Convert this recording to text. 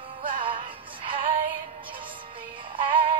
Eyes, how you kiss me.